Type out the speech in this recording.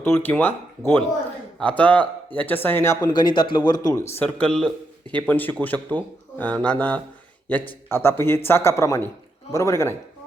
वर्तुळ किंवा गोल. आता याच्या सहाय्याने आपण गणितातलं वर्तुळ, सर्कल हे पण शिकवू शकतो. नाना आता आपण हे चाकाप्रमाणे, बरोबर आहे का नाही?